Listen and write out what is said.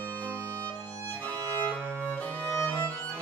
(no speech)